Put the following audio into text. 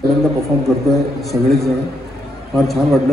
पहिल्यांदा परफॉर्म करतोय सगळेच जण, फार छान वाटलं.